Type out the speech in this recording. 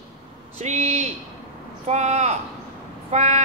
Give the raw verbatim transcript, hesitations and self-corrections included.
Three, four, five.